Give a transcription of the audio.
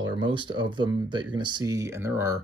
Most of them that you're going to see, and there are